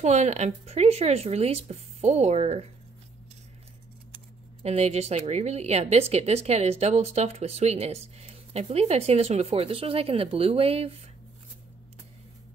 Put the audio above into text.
One I'm pretty sure is released before, and they just like re-release. Yeah, Biscuit. This cat is double stuffed with sweetness. I believe I've seen this one before. This was like in the Blue Wave.